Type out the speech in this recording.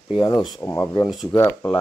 Aprianus. Om Aprianus juga